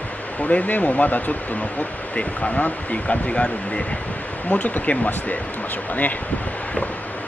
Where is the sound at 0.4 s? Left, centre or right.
Left.